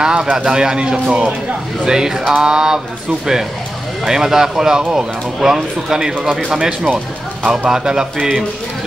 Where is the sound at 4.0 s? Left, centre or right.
Centre.